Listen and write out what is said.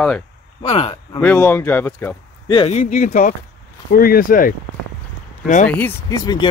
Why not? We have a long drive. Let's go. Yeah, you can talk. What were you gonna say? No? He's been giving.